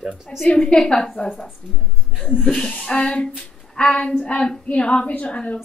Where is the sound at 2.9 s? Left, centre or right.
Left.